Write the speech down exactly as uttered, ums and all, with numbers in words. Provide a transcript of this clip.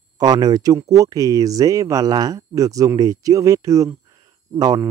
Còn ở Trung Quốc thì rễ và lá được dùng để chữa vết thương, đòn.